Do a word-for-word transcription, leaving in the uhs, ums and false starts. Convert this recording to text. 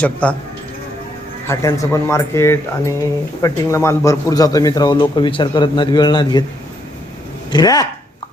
शकता खाट्यांचं पण मार्केट आणि कटिंगला माल भरपूर जातो मित्रांनो. लोक विचार करत नाहीत, वेळ नाहीत घेत. ठीक आहे.